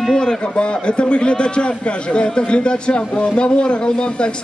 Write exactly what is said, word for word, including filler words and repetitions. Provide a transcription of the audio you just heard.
Ворагам, а Это мы гледачам кажам. Это гледачам, бо на ворагаў нам так.